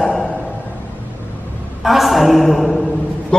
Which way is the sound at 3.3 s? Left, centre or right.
Centre.